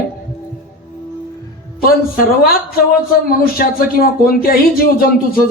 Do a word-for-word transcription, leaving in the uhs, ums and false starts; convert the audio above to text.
पण सर्वात जवळचं मनुष्याचं किंवा कोणत्याही जीवजंतूचं.